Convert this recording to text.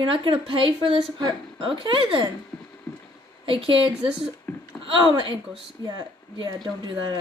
You're not gonna pay for this apartment? Okay then. Hey kids, this is... Oh, my ankles. Yeah, don't do that.